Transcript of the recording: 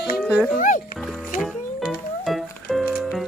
ฮะ